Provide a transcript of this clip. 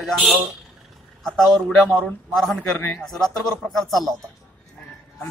अंगावर हातावर उड्या मारून मारहाण करणे, असं रात्रभर प्रकार चालला होता. आणि